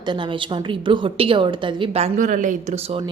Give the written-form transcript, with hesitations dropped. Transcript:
ಮತ್ತು ನಮ್ಮ ಯಜಮಾನ್ರು ಇಬ್ಬರು ಒಟ್ಟಿಗೆ ಹೊರಡ್ತಾ ಇದ್ವಿ. ಬ್ಯಾಂಗ್ಳೂರಲ್ಲೇ ಇದ್ದರು. ಸೊ.